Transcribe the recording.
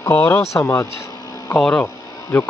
कौरव समाज, कौरव जो।